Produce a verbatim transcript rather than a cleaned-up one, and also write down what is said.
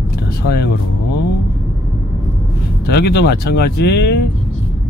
자, 서행으로. 자, 여기도 마찬가지.